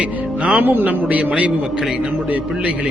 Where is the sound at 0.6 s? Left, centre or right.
Right.